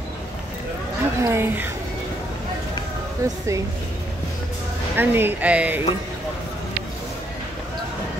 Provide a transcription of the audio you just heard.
Okay. Let's see. I need a